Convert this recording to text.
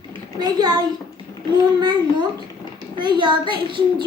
Veya normal mod veya da ikinci.